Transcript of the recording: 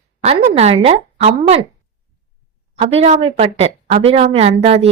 அந்த நாள்ல அம்மன் அபிராமி பட்டர், அபிராமி அந்தாதி.